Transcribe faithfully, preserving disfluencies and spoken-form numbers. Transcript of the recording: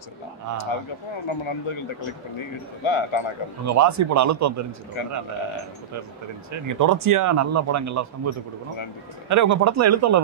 அதுக்கப்புறம் நம்ம நண்பர்கள்ட்ட கலெக்ட் பண்ணி எடுத்ததா டானாக்காரன். உங்க வாசிப்போட அழுத்தம் தெரிஞ்சு அந்த புத்தகத்தில் தெரிஞ்சு. நீங்க தொடர்ச்சியா நல்ல படங்கள்லாம் சமூகத்துக்கு கொடுக்கணும். நிறைய உங்க படத்துல எழுத்தாளர்.